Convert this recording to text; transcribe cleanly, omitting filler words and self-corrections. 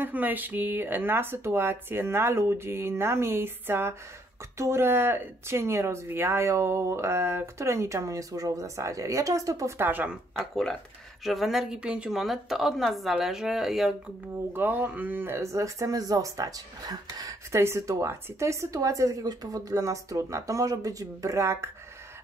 Myśli na sytuacje, na ludzi, na miejsca, które Cię nie rozwijają, które niczemu nie służą w zasadzie. Ja często powtarzam akurat, że w energii pięciu monet to od nas zależy, jak długo chcemy zostać w tej sytuacji. To jest sytuacja z jakiegoś powodu dla nas trudna. To może być brak